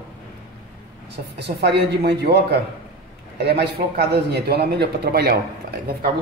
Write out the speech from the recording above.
Essa farinha de mandioca, ela é mais flocadazinha, então ela é melhor para trabalhar, ó. Vai ficar